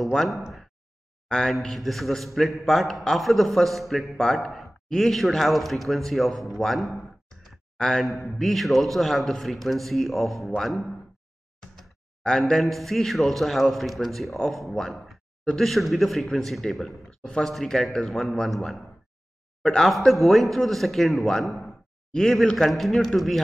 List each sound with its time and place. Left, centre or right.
0.0 s a man's voice: centre
0.4 s a sound: centre
1.3 s a man's voice: centre
12.2 s a man's voice: centre
17.2 s speech: centre
17.5 s a man's voice: centre
19.6 s speech: centre
19.9 s a man's voice: centre